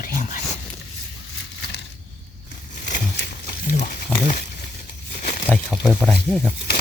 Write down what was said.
แดงไป เอาเลย ไปเข้าไปบ่ได้เด้อครับ